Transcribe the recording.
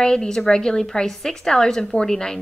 These are regularly priced $6.49.